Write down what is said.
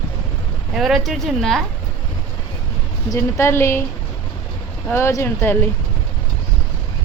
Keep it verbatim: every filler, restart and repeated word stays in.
ఎవరు వచ్చారు? జున్నా, జున్ను తల్లి, ఓ జున్ను తల్లి.